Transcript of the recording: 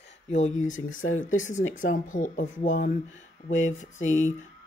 you're using. So this is an example of one with the